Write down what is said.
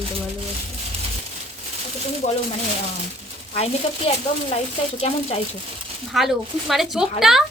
ভালোবাসি। আচ্ছা তুমি বলো, মানে আই মেকআপ কি একদম লাইট চাইছো, কেমন চাইছো? ভালো, খুব, মানে চোখটা।